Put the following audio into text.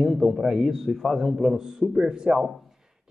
Para isso e fazem um plano superficial.